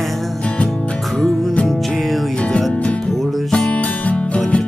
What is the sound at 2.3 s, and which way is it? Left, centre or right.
Music, left.